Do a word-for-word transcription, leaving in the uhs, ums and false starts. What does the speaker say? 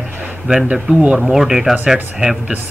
When the two or more data sets have the.